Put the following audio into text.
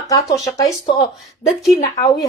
Qaatoo shaqaysta oo dadkiina caawiya.